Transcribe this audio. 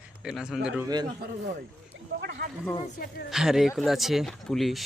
এখানে আছে আমাদের রুবেল, আর এগুলো আছে পুলিশ।